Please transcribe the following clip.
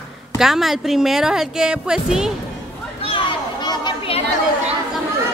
Cama, el primero es el que, pues sí.